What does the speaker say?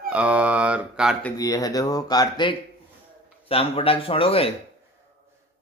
और कार्तिक ये है, देखो कार्तिक शाम को पटाखे छोड़ोगे?